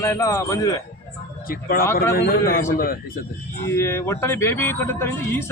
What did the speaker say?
ಎಲ್ಲ ಬಂದಿದೆ. ಚಿಕ್ಕಬಳ್ಳಾಪುರದಿಂದ ಬಂದವೆ ಈ ಸತಿ. ಈ ಒಟ್ಟಲ್ಲಿ ಬೇಬಿ ಕಟ್ಟುತ್ತರಿಂದ ಈ.